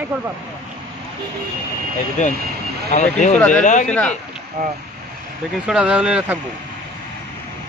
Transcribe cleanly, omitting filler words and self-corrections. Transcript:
এই যে দেখুন, বেকিং সোডা দিলে না, বেকিং সোডা দিলে থাকবো।